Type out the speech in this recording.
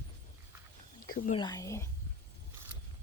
มันคือบ่ไหล